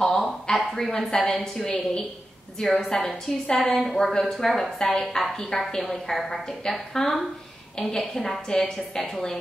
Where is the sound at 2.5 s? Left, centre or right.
Centre.